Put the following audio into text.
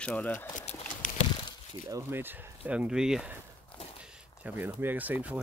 Schale geht auch mit irgendwie. Ich habe hier noch mehr gesehen vorher.